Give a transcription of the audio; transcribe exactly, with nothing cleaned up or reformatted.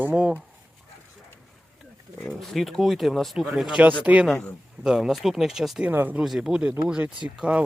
Тому е, слідкуйте в наступних частинах. Да, в наступних частинах, друзі, буде дуже цікаво.